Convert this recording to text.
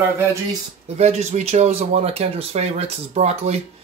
Our veggies. The veggies we chose, and one of Kendra's favorites, is broccoli.